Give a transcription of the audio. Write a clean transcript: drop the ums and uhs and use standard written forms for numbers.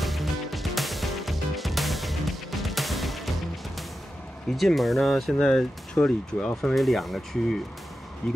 一进门呢，现在车里主要分为两个区域，一